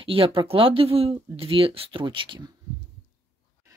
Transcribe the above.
Я прокладываю 2 строчки.